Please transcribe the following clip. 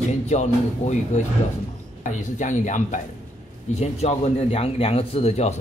以前教那个国语歌曲叫什么？也是将近200。以前教过那两个字的叫什么？